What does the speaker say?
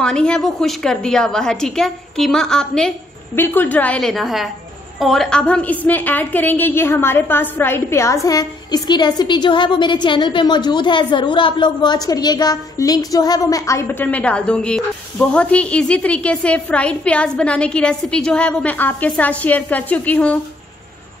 पानी है वो खुश्क कर दिया हुआ है, ठीक है। कीमा आपने बिल्कुल ड्राई लेना है। और अब हम इसमें ऐड करेंगे, ये हमारे पास फ्राइड प्याज हैं। इसकी रेसिपी जो है वो मेरे चैनल पे मौजूद है, ज़रूर आप लोग वॉच करिएगा। लिंक जो है वो मैं आई बटन में डाल दूंगी। बहुत ही इजी तरीके से फ्राइड प्याज बनाने की रेसिपी जो है वो मैं आपके साथ शेयर कर चुकी हूँ।